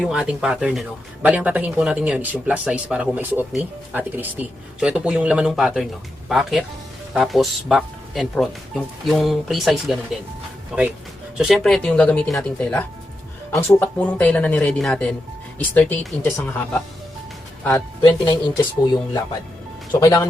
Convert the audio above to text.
Yung ating pattern, ano. Bali, ang tatahin po natin ngayon is yung plus size para ho maisuot ni Ate Christy. So, ito po yung laman ng pattern, no. Pocket, tapos back and front. Yung free size, ganun din. Okay. So, syempre, ito yung gagamitin nating tela. Ang sukat po ng tela na niready natin is 38 inches ang haba at 29 inches po yung lapad. So, kailangan